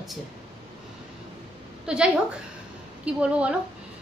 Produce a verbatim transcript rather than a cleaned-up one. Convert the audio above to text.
তো যাই হোক, কি বলবো বলো।